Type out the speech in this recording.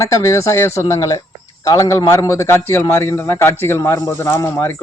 வணக்கம் விவசாய சொந்தங்களே. காலங்கள் மாறும்போது காட்சிகள் மாறுகின்றன, காட்சிகள் மாறும்போது நாமும்.